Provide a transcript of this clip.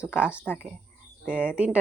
কাজ থাকে। তে 3টা।